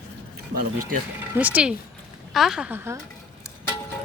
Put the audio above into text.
ভালো মিষ্টি আছে। মিষ্টি, আহা হা হা।